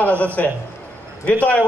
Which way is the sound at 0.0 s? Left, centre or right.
Left.